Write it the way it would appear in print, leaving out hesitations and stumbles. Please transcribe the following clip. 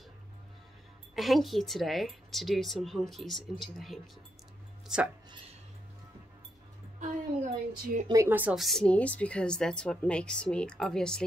A hanky today to do some honkies into the hanky. So I am going to make myself sneeze because that's what makes me obviously